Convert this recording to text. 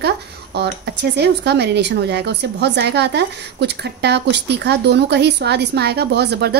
का, और अच्छे से उसका मैरिनेशन हो जाएगा। उससे बहुत जायका आता है, कुछ खट्टा कुछ तीखा, दोनों का ही स्वाद इसमें आएगा, बहुत ज़बरदस्त।